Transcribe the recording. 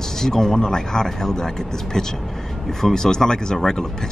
She's going to wonder like, how the hell did I get this picture? You feel me? So it's not like it's a regular picture.